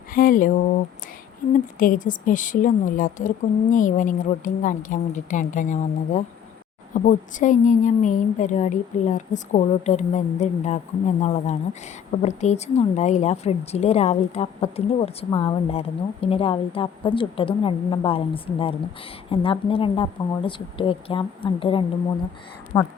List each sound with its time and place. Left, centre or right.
0.1 s a sound: left
1.8 s speech: left
22.7 s speech: centre